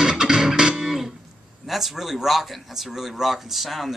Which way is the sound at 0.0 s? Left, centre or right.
Centre.